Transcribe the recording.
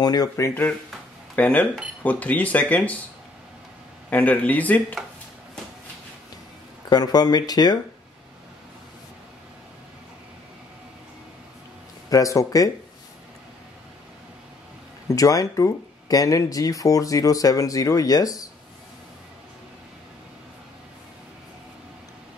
On your printer panel for 3 seconds and release it. Confirm it here. Press OK. Join to Canon G4070, yes.